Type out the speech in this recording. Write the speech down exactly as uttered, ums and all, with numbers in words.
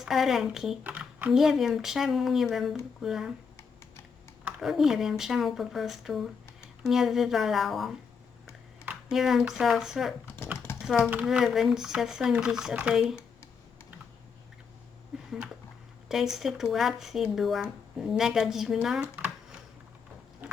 Arenki. Nie wiem czemu, nie wiem w ogóle. No nie wiem czemu, po prostu mnie wywalało. Nie wiem, co, co, co wy będziecie sądzić o tej tej sytuacji. Była mega dziwna.